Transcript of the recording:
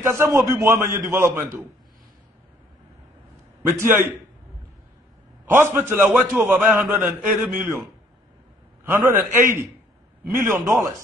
Kasa mu obi mu ama nyɛ development o. Metia yi hospital a wɔte over by 180 million, $180 million.